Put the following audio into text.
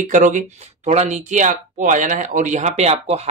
करोगे, थोड़ा नीचे आपको आ जाना है और यहाँ पे आपको।